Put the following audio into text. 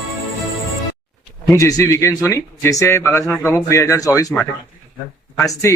હું જેસી વિકેન સોની, જેસીઆઈ બાલાસિનોર પ્રમુખ 2024 માટે આજથી.